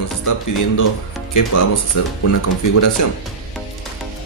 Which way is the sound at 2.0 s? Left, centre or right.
Left.